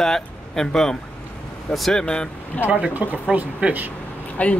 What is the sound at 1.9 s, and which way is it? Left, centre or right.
Speech, centre.